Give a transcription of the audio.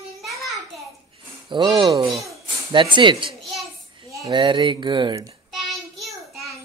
In the water. Oh, that's it. Yes. Very good. Thank you.